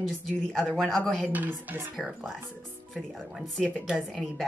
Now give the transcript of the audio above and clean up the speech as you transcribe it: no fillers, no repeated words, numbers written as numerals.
And just do the other one. I'll go ahead and use this pair of glasses for the other one, see if it does any better.